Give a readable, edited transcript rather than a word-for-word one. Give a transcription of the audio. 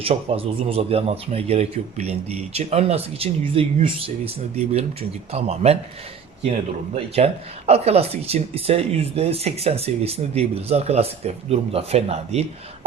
Çok fazla uzun uzadıya anlatmaya gerek yok bilindiği için. Ön lastik için %100 seviyesinde diyebilirim çünkü tamamen yeni durumda iken arka lastik için ise %80 seviyesinde diyebiliriz. Arka lastik de durumu da fena değil.